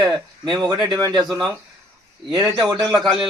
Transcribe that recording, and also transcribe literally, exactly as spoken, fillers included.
మేము ఒకటే డిమాండ్ చేస్తున్నాం, ఏదైతే ఒడ్డెర్ల కాలనీ.